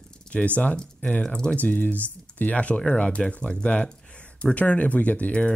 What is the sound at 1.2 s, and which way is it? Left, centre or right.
Speech, centre.